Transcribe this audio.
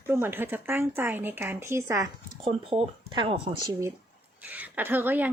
ดูเหมือนเธอจะตั้งใจในการที่จะค้นพบทางออกของชีวิต แต่เธอก็ยัง